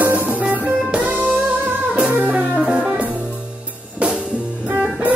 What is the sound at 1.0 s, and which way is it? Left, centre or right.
Music, right.